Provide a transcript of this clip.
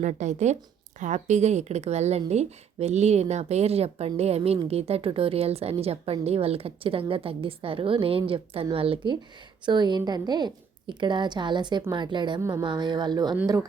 ఉన్నట్టయితే హ్యాపీగా ఇక్కడికి వెళ్ళండి. వెళ్ళి నా పేరు చెప్పండి, I mean Gita tutorials అని చెప్పండి, వాళ్ళు ఖచ్చితంగా తగ్గిస్తారు. నేను చెప్తాను వాళ్ళకి. సో ఏంటంటే ఇక్కడ చాలాసేపు మాట్లాడాం మా మామయ్య వాళ్ళు అందరూ.